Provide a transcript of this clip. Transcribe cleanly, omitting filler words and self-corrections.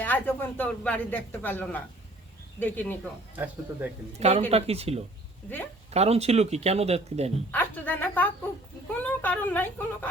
আজ পর্যন্ত ওর বাড়ি দেখতে পারলো না, দেখিনি কো। আজ তো দেখেনি। কারণটা কি ছিল? যে কারণ ছিল কি, কেন দেখতে দেয়নি? আসতে দেয় না কাকু, কোনো কারণ নাই, কোনো।